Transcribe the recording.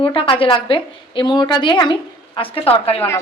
মুড়োটা কাজে লাগবে, এই মুড়োটা দিয়েই আমি আজকে তরকারি বানাবো।